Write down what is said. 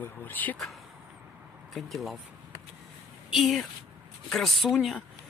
Горщик Канділав. І красуня.